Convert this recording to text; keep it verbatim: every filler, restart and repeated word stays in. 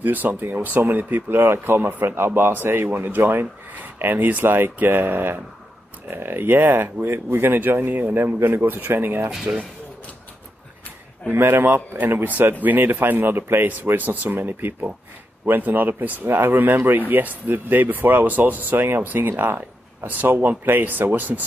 Do something. There was so many people there. I called my friend Abbas, hey, you want to join? And he's like, uh, uh, yeah, we, we're gonna join you, and then we're gonna go to training after. We met him up, and we said, we need to find another place where it's not so many people. Went to another place. I remember, yes, the day before I was also saying, I was thinking, ah, I saw one place that wasn't.